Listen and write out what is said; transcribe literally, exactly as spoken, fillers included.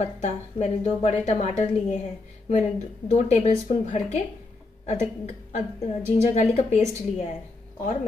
पत्ता, मैंने दो बड़े टमाटर लिए हैं, मैंने दो टेबलस्पून भर के अदरक जिंजर गार्लिक का पेस्ट लिया है और।